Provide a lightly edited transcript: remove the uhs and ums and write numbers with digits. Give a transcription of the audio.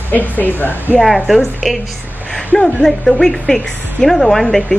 Edge saver. Yeah, those edge, no, like the wig fix, you know, the one that they